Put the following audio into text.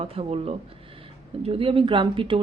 কথা বললো। যদি আমি গ্রাম্পি টোন।